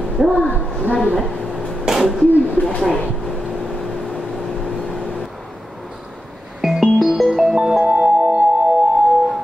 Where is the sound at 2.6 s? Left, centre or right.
Left.